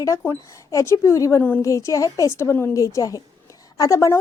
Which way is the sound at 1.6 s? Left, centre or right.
Left.